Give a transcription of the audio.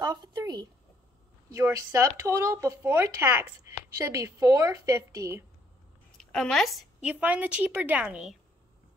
Off of 3. Your subtotal before tax should be $4.50, unless you find the cheaper Downy.